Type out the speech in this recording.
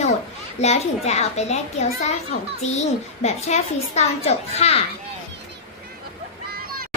ด แล้วถึงจะเอาไปแลกเกี๊ยวซ่าของจริง แบบแช่ฟรีซตอนจบค่ะ